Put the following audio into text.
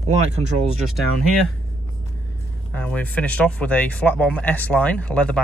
Light controls just down here. And we've finished off with a flat bottom S-Line leather.